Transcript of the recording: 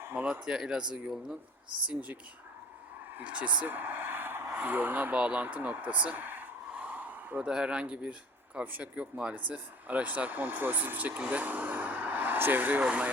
Malatya Elazığ yolunun Sincik ilçesi yoluna bağlantı noktası. Burada herhangi bir kavşak yok maalesef. Araçlar kontrolsüz bir şekilde çevre yoluna.